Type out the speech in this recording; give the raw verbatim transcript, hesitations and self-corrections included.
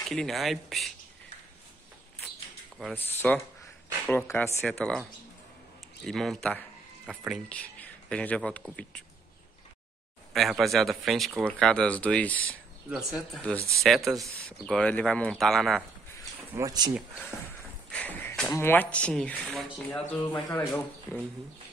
Aquele naipe. Agora é só colocar a seta lá, ó, e montar a frente. A gente já volta com o vídeo. É, rapaziada, a frente colocada as dois Duas setas. Duas setas. Agora ele vai montar lá na motinha. Na motinha. Motinha do Michael Aragão. Uhum.